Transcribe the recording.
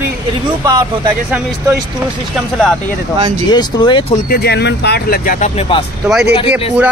Review part होता है, जैसे हम इसको स्क्रू सिस्टम से लगाते हैं, ये देखो। हाँ जी। ये स्क्रू है, ये खुलते जेन्युइन पार्ट लग जाता है अपने पास। तो भाई देखिए पूरा।